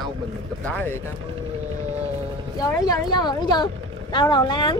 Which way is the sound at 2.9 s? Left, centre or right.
Centre.